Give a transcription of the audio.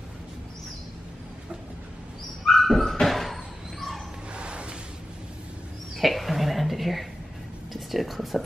Okay, I'm gonna end it here. Just do a close-up.